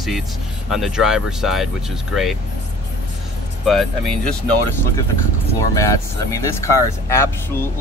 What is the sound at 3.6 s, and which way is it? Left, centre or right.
Speech, centre.